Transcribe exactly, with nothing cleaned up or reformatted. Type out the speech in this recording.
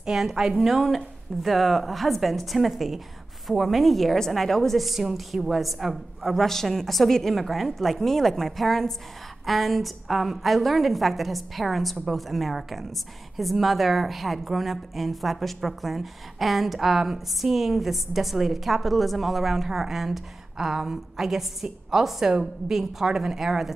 And I'd known the husband, Timothy, for many years, and I'd always assumed he was a, a Russian, a Soviet immigrant, like me, like my parents. And um, I learned, in fact, that his parents were both Americans. His mother had grown up in Flatbush, Brooklyn, and um, seeing this desolated capitalism all around her, and um, I guess also being part of an era that